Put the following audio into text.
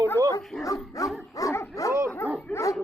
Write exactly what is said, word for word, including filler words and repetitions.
Dur.